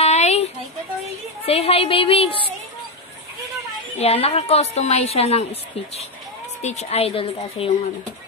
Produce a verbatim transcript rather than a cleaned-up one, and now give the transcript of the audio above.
Hi! Say hi, baby! Yan, naka-customize siya ng Stitch. Stitch Idol kasi yung ano.